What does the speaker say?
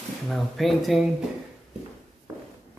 Now painting.